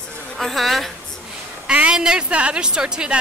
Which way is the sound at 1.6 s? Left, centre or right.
Centre.